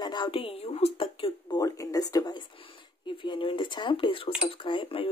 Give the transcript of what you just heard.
And how to use the Quickball in this device. If you are new in this channel, please do subscribe my